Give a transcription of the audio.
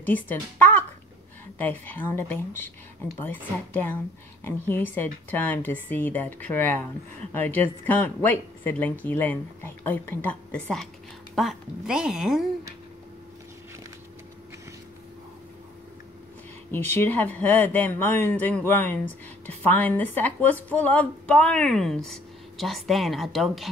Distant bark. They found a bench and both sat down, and Hugh said, "Time to see that crown. I just can't wait," said Lanky Len. They opened up the sack, but then you should have heard their moans and groans to find the sack was full of bones. Just then a dog came.